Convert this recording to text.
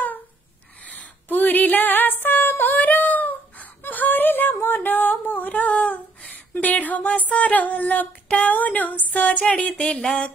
ପୁରିଲା ଆଶା ମୋର, ଭରିଲା ମନ ମୋର, ଦେଢ଼ ମାସର ଲକଡାଉନ ସଜାଡ଼ି ଦେଲା।